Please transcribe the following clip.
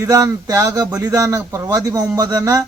ತ್ಯಾಗ ಬಲಿದಾನ ಪ್ರವಾದಿ ಮೊಹಮ್ಮದನ.